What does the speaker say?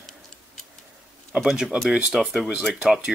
A bunch of other stuff that was like top tier.